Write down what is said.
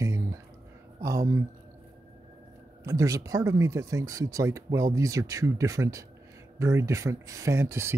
There's a part of me that thinks it's like, well, these are two different, very different fantasy.